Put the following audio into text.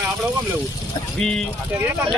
આપણે કેમ લેવું? 20.